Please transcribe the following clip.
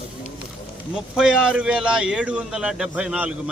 36,774.